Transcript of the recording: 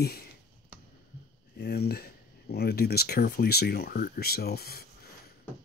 And you want to do this carefully so you don't hurt yourself.